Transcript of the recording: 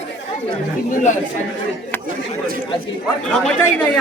ক্ষমতাই নাই।